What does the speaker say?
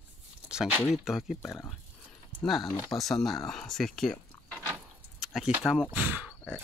Zancuditos aquí, pero nada, no pasa nada. Así es que aquí estamos.